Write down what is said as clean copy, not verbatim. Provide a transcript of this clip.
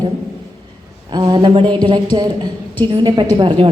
നമ്മുടെ ഡയറക്ടർ ടിനുവിനെ പറ്റി പറഞ്ഞു.